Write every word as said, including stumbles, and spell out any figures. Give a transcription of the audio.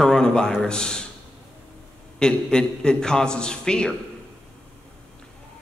Coronavirus, it, it, it causes fear.